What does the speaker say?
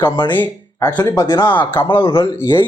Company. Actually பார்த்தீங்கன்னா கமல் அவர்கள்